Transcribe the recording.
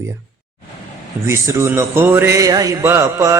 विसरू नको रे आई बापा.